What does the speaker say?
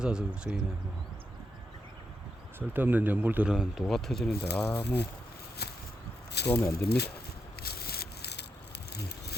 맞아서 걱정이네. 뭐 쓸데없는 연물들은 도가 터지는데 아무 도움이 안 됩니다.